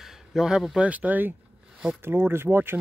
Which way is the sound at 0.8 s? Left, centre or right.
Centre.